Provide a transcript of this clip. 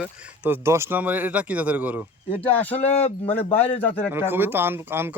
তো 10 নম্বর এটা কি জাতের গরু? এটা আসলে মানে বাইরের জাতের একটা গরু। মানে খুবই তো।